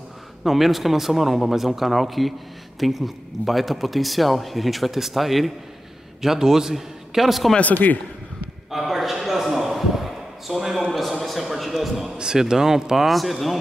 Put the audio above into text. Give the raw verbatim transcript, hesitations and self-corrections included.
Não, menos que a Mansão Maromba, mas é um canal que tem um baita potencial. E a gente vai testar ele dia doze. Que horas começa aqui? A partir das nove. Só na inauguração vai ser a partir das nove. Cedão, pá. Cedão.